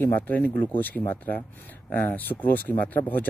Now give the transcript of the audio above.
की मात्रा यानी ग्लूकोज की मात्रा, सुक्रोज की मात्रा बहुत।